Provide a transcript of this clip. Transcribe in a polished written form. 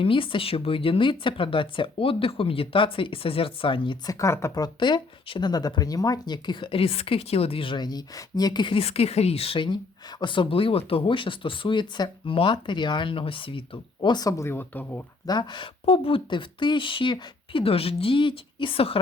Місце, щоб уединиться, предаться отдыху, медитації і созерцанию. Це карта про те, що не треба приймати ніяких різких тілодвіжень, ніяких різких рішень, особливо того, що стосується матеріального світу. Особливо того. Да? Побудьте в тиші, підождіть і сохраніть.